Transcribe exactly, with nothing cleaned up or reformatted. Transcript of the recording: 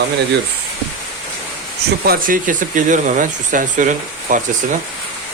Tahmin ediyoruz. Şu parçayı kesip geliyorum hemen. Şu sensörün parçasını.